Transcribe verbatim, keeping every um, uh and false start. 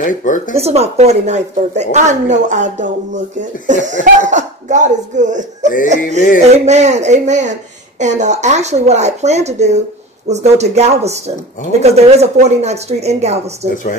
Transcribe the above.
Birthday? This is my forty-ninth birthday. Oh, I know I don't look it. God is good. Amen. Amen. Amen. And uh, actually what I planned to do was go to Galveston, oh. because there is a forty-ninth Street in Galveston. That's right.